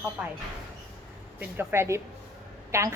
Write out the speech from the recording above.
เข้าไป เป็นกาแฟดริปกลาง